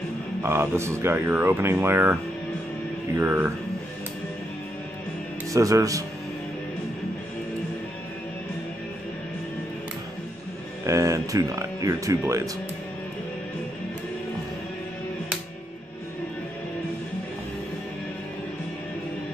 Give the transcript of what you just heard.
This has got your opening layer, your scissors, and your two blades.